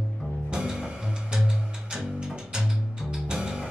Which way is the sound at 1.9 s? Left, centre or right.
Centre.